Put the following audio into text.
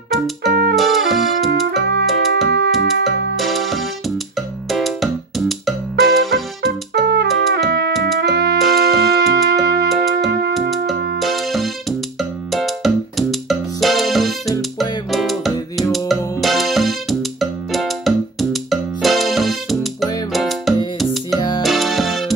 Somos el pueblo de Dios. Somos un pueblo especial.